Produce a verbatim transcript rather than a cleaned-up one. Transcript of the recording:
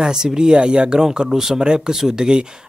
Sabriye ayaa garoonka Dhuusamareeb kasoo degay.